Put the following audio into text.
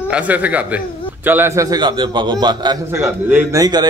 ऐसे ऐसे कर दे, चल ऐसे ऐसे कर दे पापा को, बस ऐसे ऐसे कर दे। नहीं करे।